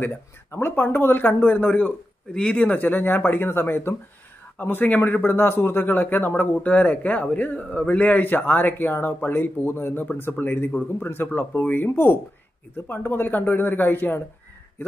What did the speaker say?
നമ്മൾ പണ്ട് മുതൽ കണ്ടുവരുന്ന ഒരു രീതി എന്ന് വെച്ചാൽ, ഞാൻ പഠിക്കുന്ന സമയത്തും മുസ്ലിം കമ്മ്യൂണിറ്റിയിൽപ്പെടുന്ന സുഹൃത്തുക്കളൊക്കെ നമ്മുടെ കൂട്ടുകാരൊക്കെ അവർ വെള്ളിയാഴ്ച ആരൊക്കെയാണ് പള്ളിയിൽ പോകുന്നതെന്ന് പ്രിൻസിപ്പളിന് എഴുതി കൊടുക്കും, പ്രിൻസിപ്പൾ അപ്രൂവ് ചെയ്യും, പോവും. ഇത് പണ്ട് മുതൽ കണ്ടുവരുന്ന ഒരു കാഴ്ചയാണ്. ഇത്.